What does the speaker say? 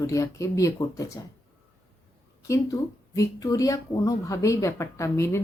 ভিক্টোরিয়াকে বিয়ে করতে চায়, কিন্তু ভিক্টোরিয়া কোনোভাবেই ব্যাপারটা মেনে